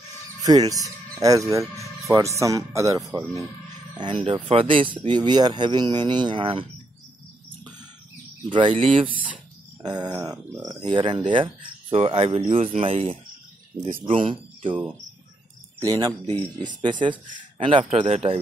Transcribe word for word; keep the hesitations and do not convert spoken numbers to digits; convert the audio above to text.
fields as well for some other farming. And uh, for this we, we are having many um, dry leaves uh, here and there. So I will use my this broom to clean up these spaces, and after that I